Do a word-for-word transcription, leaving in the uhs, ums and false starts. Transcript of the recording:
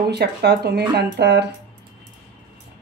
होऊ शकता तुम्ही नंतर.